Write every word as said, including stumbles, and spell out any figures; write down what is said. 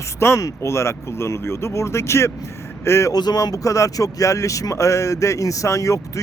Bostan olarak kullanılıyordu. Buradaki e, o zaman bu kadar çok yerleşimde insan yoktu.